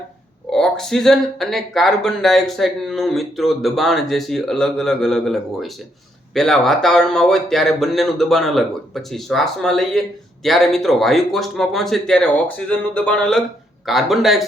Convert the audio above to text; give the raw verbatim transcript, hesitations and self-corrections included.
Oxygen અને carbon ડાયોક્સાઇડનું મિત્રો દબાણ જે છે અલગ અલગ અલગ અલગ હોય છે. પહેલા વાતાવરણમાં હોય ત્યારે બંનેનું દબાણ અલગ હોય, પછી શ્વાસમાં લઈએ ત્યારે મિત્રો વાયુકોષ્ઠમાં પહોંચે ત્યારે ઓક્સિજનનું દબાણ અલગ, કાર્બન ડાયોક્સાઇડ.